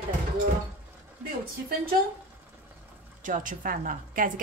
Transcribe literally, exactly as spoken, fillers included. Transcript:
等个六七分钟就要吃饭了，盖子。